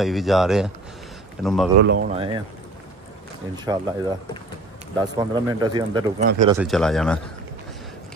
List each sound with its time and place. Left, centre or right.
0.0 s speech: centre
1.8 s speech: right
2.1 s speech: centre
3.7 s speech: centre
4.9 s speech: centre
6.5 s speech: centre